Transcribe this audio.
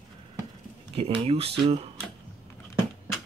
Getting used to.